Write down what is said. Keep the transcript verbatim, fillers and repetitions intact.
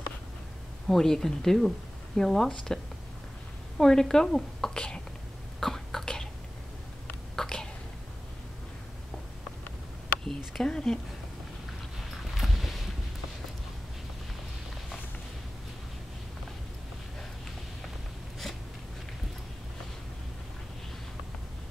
What are you gonna do? You lost it. Where'd it go? Go get it. Come on, go get it. Go get it. He's got it.